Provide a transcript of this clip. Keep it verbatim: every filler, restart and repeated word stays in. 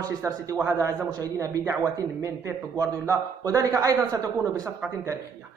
مانشستر سيتي، وهذا أعزائي المشاهدين بدعوة من بيب غوارديولا، وذلك أيضا ستكون بصفقة تاريخية.